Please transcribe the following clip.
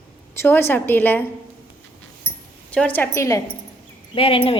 சோறு சாப்பிட்டீல? சோறு சாப்பிட்டீல? வேறு என்ன?